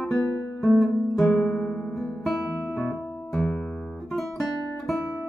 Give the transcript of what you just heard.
(no speech)